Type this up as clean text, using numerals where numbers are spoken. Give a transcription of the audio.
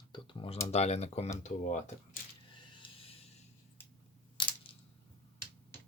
Тут можна далі не коментувати.